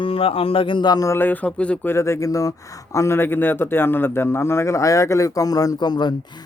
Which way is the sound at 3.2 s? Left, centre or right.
Left.